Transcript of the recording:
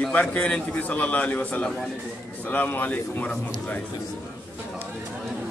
Barke yonent bi sallallahu alayhi wa sallam. Salaamualeykum wa rahmatullahi.